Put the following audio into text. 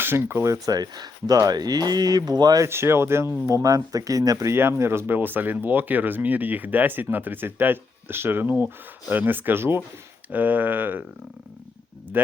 Коли цей. Да, і буває ще один момент такий неприємний, розбило салінблоки, розмір їх 10 на 35, ширину не скажу.